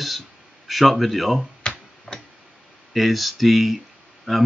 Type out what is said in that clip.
Short video is the